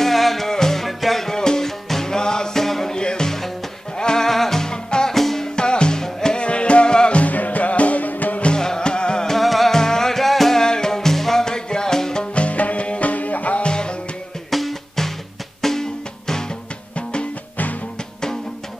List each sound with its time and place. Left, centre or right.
0.0 s music: centre
1.3 s music: centre
2.9 s music: centre
5.6 s music: left
6.4 s music: left
7.2 s music: left
8.5 s music: centre
9.3 s music: centre
9.8 s music: centre
10.6 s music: centre
12.4 s music: left
13.7 s music: left
14.5 s music: centre
16.9 s music: left